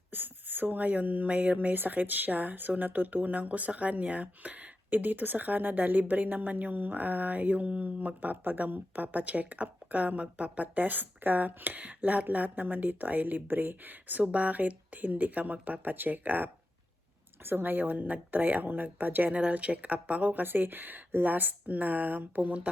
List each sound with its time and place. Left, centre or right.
0.1 s speech: right
20.4 s speech: right